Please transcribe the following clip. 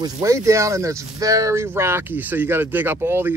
Was way down and it's very rocky, so you got to dig up all these